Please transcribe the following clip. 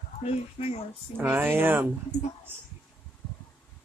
Move your fingers. I am.